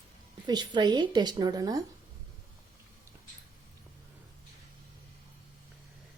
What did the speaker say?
Fish fry taste ನೋಡೋಣ.